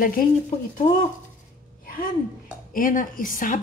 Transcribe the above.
Lagay niyo po ito. Yan. And isabit.